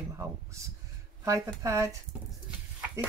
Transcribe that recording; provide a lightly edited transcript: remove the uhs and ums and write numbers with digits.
Hulk's paper pad. This